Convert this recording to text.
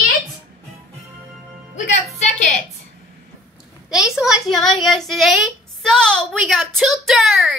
It? We got second. Thanks for watching guys today. So we got 2/3.